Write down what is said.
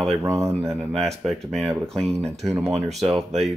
They run and an aspect of being able to clean and tune them on yourself. They